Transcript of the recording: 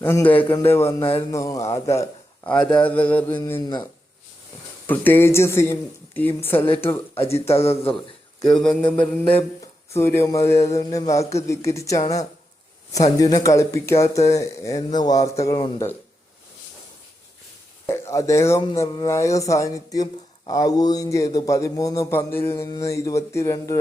കേൾക്കേണ്ടി വന്നായിരുന്നു ആരാധകരിൽ നിന്ന്. പ്രത്യേകിച്ച് ടീം സെലക്ടർ അജിത് അഗർക്കർ. ഗൗതം ഗംഭീറിന്റെ സൂര്യകുമാർ യാദവിന്റെ വാക്ക് ധിക്കരിച്ചാണ് സഞ്ജുവിനെ കളിപ്പിക്കാത്തത് എന്ന് വാർത്തകളുണ്ട്. അദ്ദേഹം നിർണായക സാന്നിധ്യം ആകുകയും ചെയ്തു. 13 പന്തിൽ നിന്ന് 22.